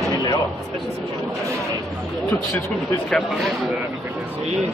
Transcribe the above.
1800. Tutti i tubi di scappamento saranno 1800. Sì.